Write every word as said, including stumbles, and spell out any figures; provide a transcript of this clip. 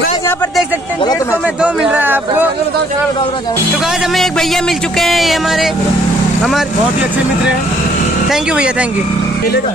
Guys यहाँ पर देख सकते हैं डेढ़ सौ में दो मिल रहा है आपको। तो गाइस हमें एक भैया मिल चुके हैं, ये हमारे हमारे बहुत ही अच्छे मित्र हैं। Thank you भैया, thank you.